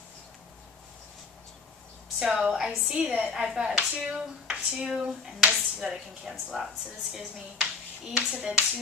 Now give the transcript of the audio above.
So I see that I've got a 2, 2, and this 2 that I can cancel out. So this gives me e to the 2.